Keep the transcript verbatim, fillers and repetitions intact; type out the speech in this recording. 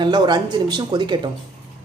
நல்லா ஒரு அஞ்சு நிமிஷம் கொதிக்கட்டும்.